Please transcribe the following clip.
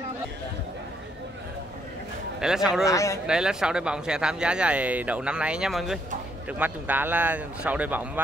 Đây là 6 đội bóng sẽ tham gia giải đấu năm nay nha mọi người. Trước mắt chúng ta là 6 đội bóng.